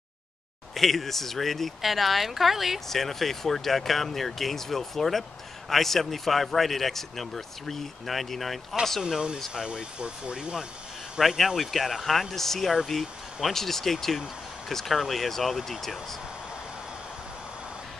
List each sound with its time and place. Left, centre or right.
0.7 s speech: centre
9.0 s speech: centre
11.1 s speech: centre